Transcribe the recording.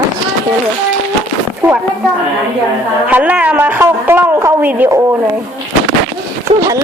ทวด หันหน้ามาเข้ากล้องเข้าวิดีโอหน่อย หัน